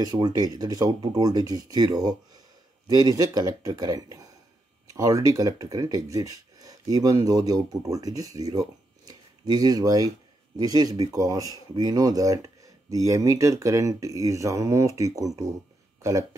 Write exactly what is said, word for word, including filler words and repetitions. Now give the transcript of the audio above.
Voltage, that is output voltage is zero, there is a collector current. Already collector current exists even though the output voltage is zero. This is why, this is because we know that the emitter current is almost equal to collector.